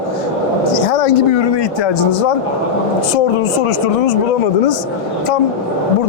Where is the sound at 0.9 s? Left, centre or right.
Left.